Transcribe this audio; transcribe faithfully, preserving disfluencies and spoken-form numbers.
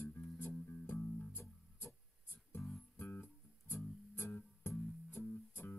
(no speech)